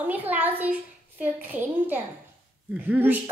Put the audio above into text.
Samichlaus ist für Kinder.